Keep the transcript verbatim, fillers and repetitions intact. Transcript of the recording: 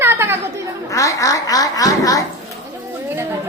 আয় আয় আয় আয় আয়।